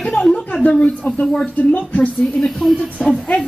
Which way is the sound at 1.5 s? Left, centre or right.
Left.